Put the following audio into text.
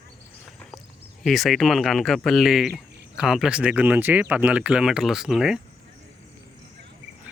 ఈ సైట్ మనకు అనకాపల్లి కాంప్లెక్స్ దగ్గర నుంచి 14 కిలోమీటర్లు వస్తుంది.